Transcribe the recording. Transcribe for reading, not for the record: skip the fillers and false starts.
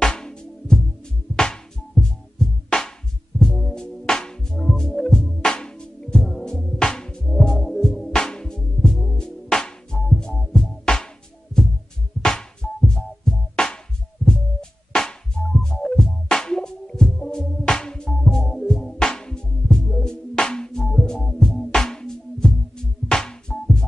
(no speech)